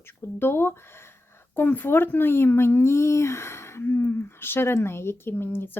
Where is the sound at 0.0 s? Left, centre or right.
Left.